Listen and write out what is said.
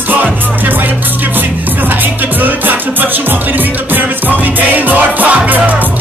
Lord. I can't write a prescription, cause I ain't the good doctor, but you want me to meet the parents, call me Gaylord Focker.